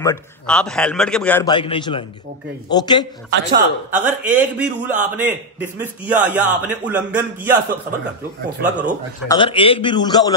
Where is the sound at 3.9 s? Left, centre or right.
Centre.